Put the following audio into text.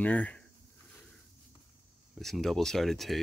With some double-sided tape.